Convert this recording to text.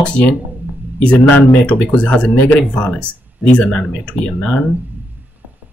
Oxygen is a non-metal because it has a negative valence. These are non-metal here, non.